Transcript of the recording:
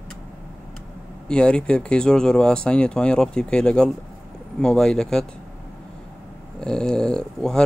یاری پێ بکەی زۆر زۆر بە ئاسانی دەتوانی ڕەبتی بکەی لەگەڵ مۆبایلەکەت. و هەر.